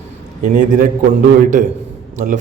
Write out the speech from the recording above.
ഇനി ഇതിനെ കൊണ്ടുപോയിട്ട് നല്ല